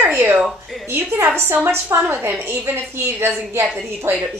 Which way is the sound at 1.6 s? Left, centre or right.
Right.